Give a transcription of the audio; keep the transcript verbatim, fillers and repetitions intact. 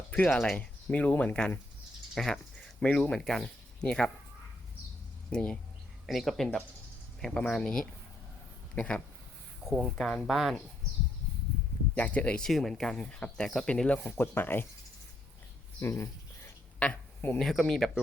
เพื่ออะไรไม่รู้เหมือนกัน นะครับ ไม่รู้เหมือนกันนี่ครับ นี่ อันนี้ก็เป็นแบบแผงประมาณนี้ นะครับ โครงการบ้าน อยากจะเอ่ยชื่อเหมือนกันนะครับ แต่ก็เป็นในเรื่องของกฎหมาย อืม อ่ะ มุมนี้ก็มีแบบ